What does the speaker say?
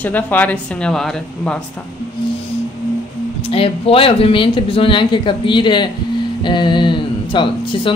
C'è da fare è segnalare, basta. E poi ovviamente bisogna anche capire, cioè, ci sono.